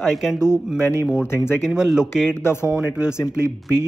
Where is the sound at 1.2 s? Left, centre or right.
Left.